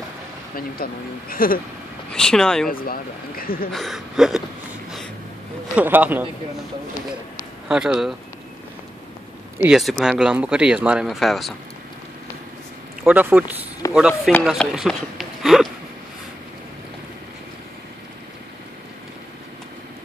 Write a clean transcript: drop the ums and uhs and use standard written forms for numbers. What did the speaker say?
Menjünk, tanuljunk. Mit csináljunk? Ez vár ránk. Nem. Mindenkire nem tanult a gyerek. Hát az az. Ijesszük meg a galambokat, ijeszd már, én meg felveszem. Odafutsz, odafingasz, hogy...